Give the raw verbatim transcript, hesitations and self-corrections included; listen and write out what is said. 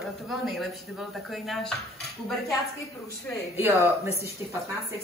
To bylo nejlepší, to byl takový náš puberťácký průšvih. Jo, myslíš v těch patnácti, jak